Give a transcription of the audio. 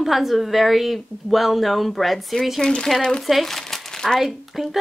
Pan's a very well-known bread series here in Japan, I would say. I think that